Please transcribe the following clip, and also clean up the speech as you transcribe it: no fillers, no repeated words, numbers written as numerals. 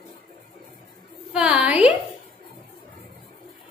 5.